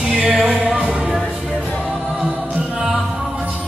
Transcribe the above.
绝望。